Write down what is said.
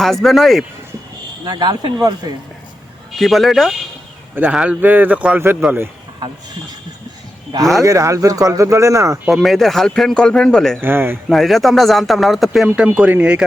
Husband wife? না, girlfriend boyfriend. কি বলে এটা? এটা হালফের কলফেট বলে। মেয়েদের হালফের কলফেট বলে না? ও, মেয়েদের হার্লফ্রেন্ড কলফ্রেন্ড বলে? হ্যাঁ। না, এটা তো আমরা জানতাম না, আমরা তো প্রেম টেম করিনি এই।